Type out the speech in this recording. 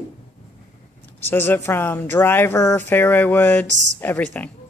Says it from driver, fairway woods, everything.